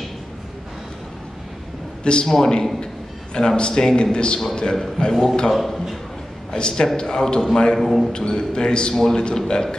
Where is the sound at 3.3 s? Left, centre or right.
Left.